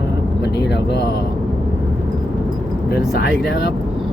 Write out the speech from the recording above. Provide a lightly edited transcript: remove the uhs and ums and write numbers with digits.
วันนี้เราก็ เดินสายอีกแล้วครับ